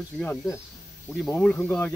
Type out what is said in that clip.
중요한데 우리 몸을 건강하게.